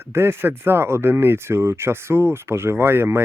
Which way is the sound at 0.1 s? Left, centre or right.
Right.